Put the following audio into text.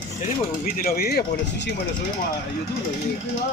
Tenemos, viste los videos, porque los hicimos, los subimos a YouTube los videos.